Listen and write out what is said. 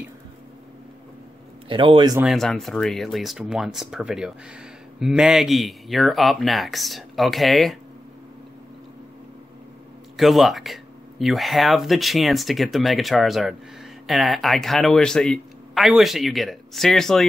It always lands on 3 at least once per video. Maggie, you're up next, okay? Good luck. You have the chance to get the Mega Charizard. And I kind of wish that you... I wish that you get it. Seriously.